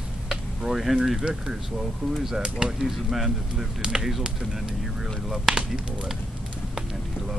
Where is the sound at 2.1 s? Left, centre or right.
Centre.